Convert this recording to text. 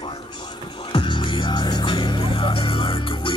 We out here creeping, out here lurking. We